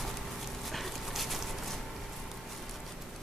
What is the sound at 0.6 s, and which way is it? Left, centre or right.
Dog, centre.